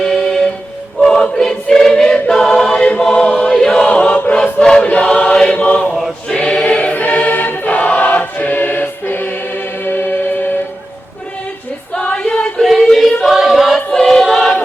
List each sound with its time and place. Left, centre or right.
0.0 s music: centre
1.0 s choir: centre
2.1 s choir: left
2.4 s choir: centre
4.8 s choir: left
5.1 s chant: centre
6.2 s choir: centre
6.9 s choir: left
11.9 s choir: left
12.6 s singing: centre
13.3 s choir: centre
13.7 s choir: centre